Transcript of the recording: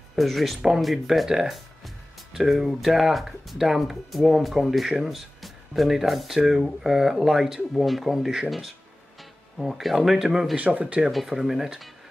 has responded better to dark, damp, warm conditions than it had to light, warm conditions. Okay, I'll need to move this off the table for a minute.